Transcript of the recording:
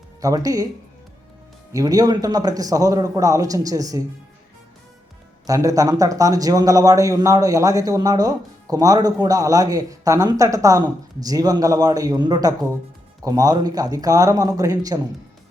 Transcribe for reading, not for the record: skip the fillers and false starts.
కాబట్టి ఈ వీడియో వింటున్న ప్రతి సహోదరుడు కూడా ఆలోచన చేసి, తండ్రి తనంతట తాను జీవం గలవాడై ఉన్నాడో, ఎలాగైతే ఉన్నాడో కుమారుడు కూడా అలాగే తనంతట తాను జీవం గలవాడై ఉండుటకు కుమారునికి అధికారం అనుగ్రహించెను.